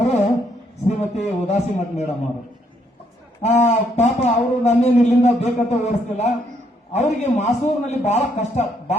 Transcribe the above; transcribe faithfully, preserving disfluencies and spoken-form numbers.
ಅವರು ಶ್ರೀಮತಿ ಉದಾಸಿ ಮಠ್ ಮೇಡಮ್ ಅವರು. ಆ ಪಾಪ ಅವರು ನನ್ನೇನು ಇಲ್ಲಿಂದ ಬೇಕಂತ ಓಡಿಸ್ತಿಲ್ಲ. ಅವರಿಗೆ ಮಾಸೂರಿನಲ್ಲಿ ಬಹಳ ಕಷ್ಟ.